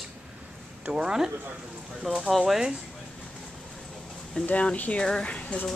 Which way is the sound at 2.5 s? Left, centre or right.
Centre.